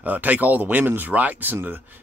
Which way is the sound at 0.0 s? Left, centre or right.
Right.